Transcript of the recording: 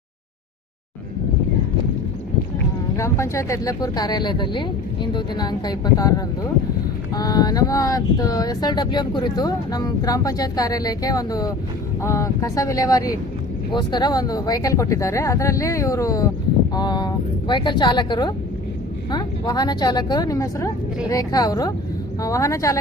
ಗ್ರಾಮ ಪಂಚಾಯತ್ ಯದ್ಲಾಪುರ್ ಕಾರ್ಯಾಲಯದಲ್ಲಿ ಇಂದು ದಿನಾಂಕ 26ರಂದು ನಮ್ಮ SLWM ಕುರಿತು ನಮ್ಮ ಗ್ರಾಮ ಪಂಚಾಯತ್ ಕಾರ್ಯಾಲಯಕ್ಕೆ ಒಂದು ಕಸ ವಿಲೇವಾರಿಗೋಸ್ಕರ ಒಂದು ವೆಹಿಕಲ್ ಕೊಟ್ಟಿದ್ದಾರೆ. ಅದರಲ್ಲಿ ಇವರು ವೆಹಿಕಲ್ ಚಾಲಕರು, ವಾಹನ ಚಾಲಕರು, ನಿಮ್ಮ ಹೆಸರು? ರೇಖಾ ಅವರು. ವಾಹನ ಚಾಲಕ.